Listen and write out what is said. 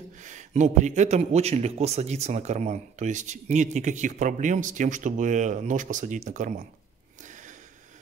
Но при этом очень легко садиться на карман. То есть нет никаких проблем с тем, чтобы нож посадить на карман.